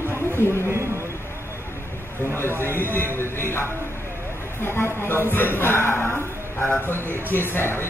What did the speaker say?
Trắng chiều đúng rồi. Đúng rồi, dí gì mà dí lắm. Dạ, tại Đầu tiên là tôi chỉ chia sẻ với.